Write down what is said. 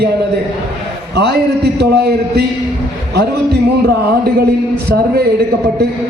1963 ஆண்டுகளில் சர்வே எடுக்கப்பட்டு.